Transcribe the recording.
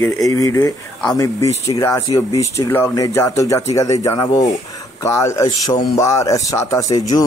এই ভিডিওয়ে আমি বৃশ্চিক রাশি ও বৃশ্চিক লগ্নের জাতক জাতিকাদের জানাবো কাল সোমবার 27শে জুন।